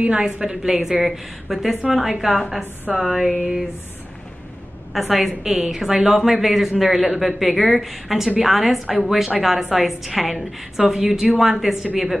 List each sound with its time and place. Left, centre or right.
0.0 s a woman's voice: right
0.6 s a woman's voice: centre
4.9 s a woman's voice: centre